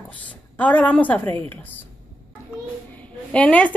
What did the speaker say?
Ahora vamos a freírlos. En este